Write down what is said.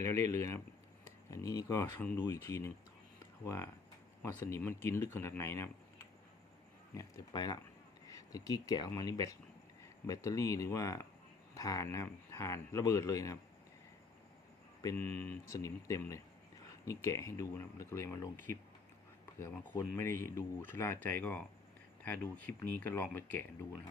แล้วเละเลยนะครับ อันนี้ก็ต้องดูอีกทีหนึ่ง ว่าสนิมมันกินลึกขนาดไหนนะครับ เนี่ยจะไปละ ตะกี้แกะออกมานี่แบตเตอรี่หรือว่าถ่านนะครับถ่านระเบิดเลยนะครับ เป็นสนิมเต็มเลย นี่แกะให้ดูนะครับแล้วก็เลยมาลงคลิป เผื่อบางคนไม่ได้ดูชะล่าใจก็ ถ้าดูคลิปนี้ก็ลองไปแกะดูนะครับ